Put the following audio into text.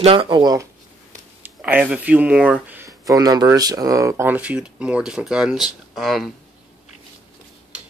Not, oh well. I have a few more phone numbers on a few more different guns.